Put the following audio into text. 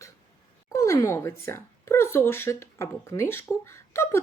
Коли мовиться про зошит або книжку, то